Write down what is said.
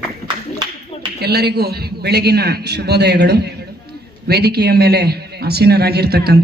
ಎಲ್ಲರಿಗೂ ಬೆಳಗಿನ ಶುಭೋದಯಗಳು. ವೇದಿಕೆಯ ಮೇಲೆ ಆಸೀನರಾಗಿರ್ತಕ್ಕಂಥ.